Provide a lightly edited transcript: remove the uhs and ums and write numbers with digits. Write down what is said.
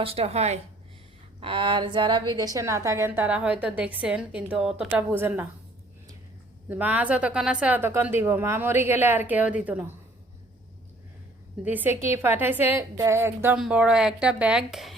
কষ্ট হয়। আর যারা বিদেশে না থাকেন তারা হয়তো দেখছেন, কিন্তু অতটা বুঝেন না। মা যতক্ষণ আছে ততক্ষণ দিব, মা মরি গেলে আর কেউ দিত না। দিছে কি পাঠাইছে একদম বড় একটা ব্যাগ।